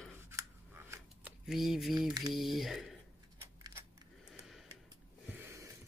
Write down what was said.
V, V, V.